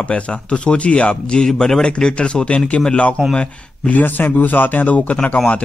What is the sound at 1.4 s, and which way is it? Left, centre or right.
Speech, centre.